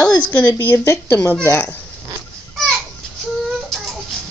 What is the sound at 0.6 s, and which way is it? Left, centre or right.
Speech, left.